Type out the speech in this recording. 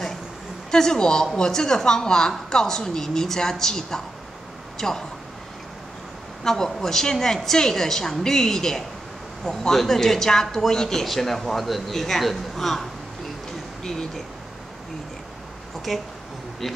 但是我这个方法告诉你，你只要记到就好。那我现在这个想绿一点，我黄的就加多一点。现在画认你看啊，绿一点，绿一点，OK。一。